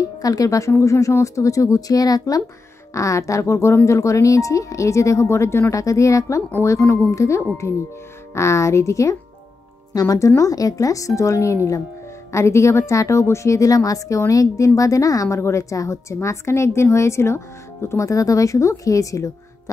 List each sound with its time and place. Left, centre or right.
0.2 s a woman's voice: left